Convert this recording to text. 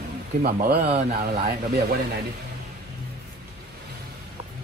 Khi mà mở nào lại rồi bây giờ qua đây này đi.